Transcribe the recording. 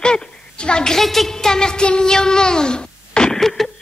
Tu vas regretter que ta mère t'ait mis au monde.